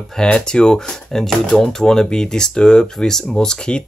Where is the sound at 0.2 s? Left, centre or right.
Left.